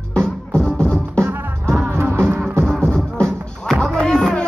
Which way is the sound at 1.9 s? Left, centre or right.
Right.